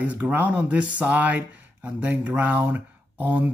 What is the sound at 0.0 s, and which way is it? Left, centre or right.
Speech, centre.